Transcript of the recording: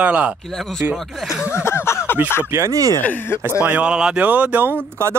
Lá. Que leva uns croques, leva. O bicho ficou pianinha. A espanhola lá quase deu.